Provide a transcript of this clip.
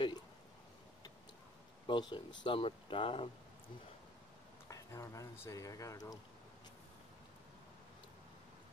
City. Mostly in the summertime. I've never been in the city. I gotta go.